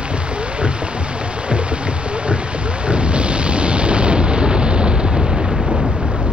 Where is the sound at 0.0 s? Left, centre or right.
Right.